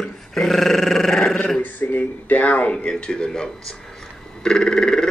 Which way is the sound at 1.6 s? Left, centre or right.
Left.